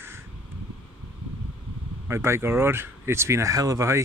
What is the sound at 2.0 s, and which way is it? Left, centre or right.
Speech, centre.